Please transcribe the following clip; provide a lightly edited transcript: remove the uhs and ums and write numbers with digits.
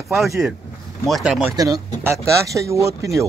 Faz o giro. Mostrando a caixa e o outro pneu.